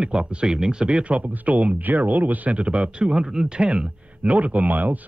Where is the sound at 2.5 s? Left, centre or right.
Right.